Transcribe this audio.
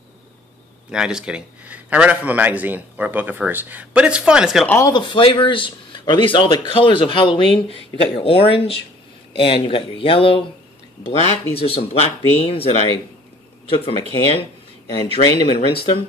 Nah, just kidding. I read it from a magazine or a book of hers. But it's fun. It's got all the flavors, or at least all the colors of Halloween. You've got your orange, and you've got your yellow, black. These are some black beans that I took from a can and drained them and rinsed them.